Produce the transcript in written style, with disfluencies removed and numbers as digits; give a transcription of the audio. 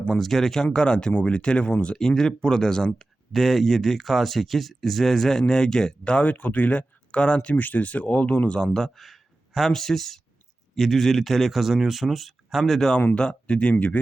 Yapmanız gereken Garanti Mobil'i telefonunuza indirip burada yazan D7K8ZZNG davet kodu ile garanti müşterisi olduğunuz anda hem siz 750 TL kazanıyorsunuz hem de devamında dediğim gibi.